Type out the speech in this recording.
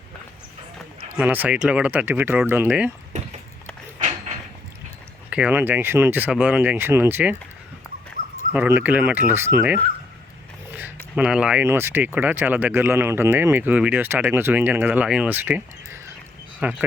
మన సైట్లో కూడా 30 ఫీట్ రోడ్డు ఉంది. కేవలం జంక్షన్ నుంచి, సబ్బవరం జంక్షన్ నుంచి 2 కిలోమీటర్లు వస్తుంది. మన లా యూనివర్సిటీ కూడా చాలా దగ్గరలోనే ఉంటుంది. మీకు వీడియో స్టార్టింగ్లో చూపించాను కదా లా యూనివర్సిటీ. అక్కడ.